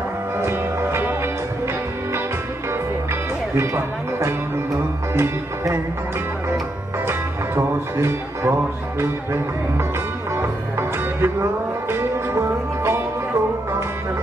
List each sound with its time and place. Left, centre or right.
0.4 s music: right
3.5 s speech: right
7.1 s speech: right
10.3 s music: right